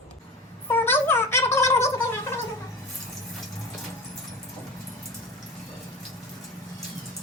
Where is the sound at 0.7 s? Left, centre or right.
Centre.